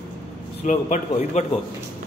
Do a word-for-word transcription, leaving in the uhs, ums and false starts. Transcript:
స్లోగా పట్టుకో, ఇది పట్టుకో.